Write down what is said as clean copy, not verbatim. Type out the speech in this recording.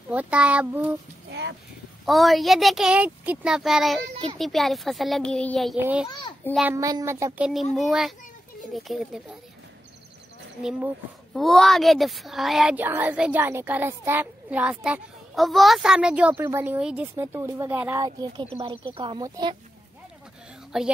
वो ताया अब्बू। और ये देखें कितना प्यारा, कितनी प्यारी फसल लगी हुई है। ये लेमन मतलब के नींबू है, ये देखें कितने प्यारे नींबू। वो आगे दिखाया जहाँ से जाने का रास्ता है। और वो सामने झोपड़ी बनी हुई जिसमें तूड़ी वगैरह ये खेती बाड़ी के काम होते हैं। और ये।